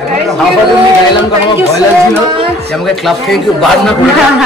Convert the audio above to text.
Half গাইলাম, কারণ আমার ভয় লাগছিল যে আমাকে ক্লাব থেকে কেউ বার না করে।